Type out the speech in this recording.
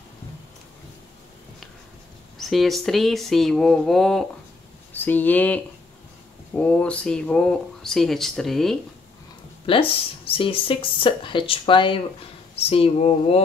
CH3 COO Ca OCO CH3 plus C6H5 COO.